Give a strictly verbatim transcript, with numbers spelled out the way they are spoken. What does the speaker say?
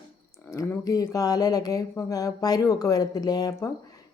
നമുക്ക് ഈ കാലിലൊക്കെ ഇപ്പം പരുവൊക്കെ വരത്തില്ലേ, അപ്പം.